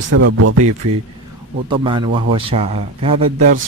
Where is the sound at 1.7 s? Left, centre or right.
Centre.